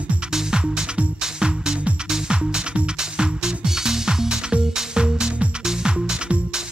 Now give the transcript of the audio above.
(no speech)